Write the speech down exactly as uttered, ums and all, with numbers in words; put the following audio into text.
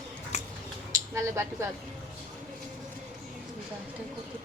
নাহলে বাটি ভাত। কত।